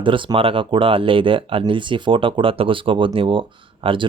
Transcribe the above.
ಅದ್ರ ಸ್ಮಾರಕ ಕೂಡ ಅಲ್ಲೇ ಇದೆ. ಅಲ್ಲಿ ನಿಲ್ಲಿಸಿ ಫೋಟೋ ಕೂಡ ತೆಗೆಸ್ಕೋಬೋದು ನೀವು. ಅರ್ಜುನ.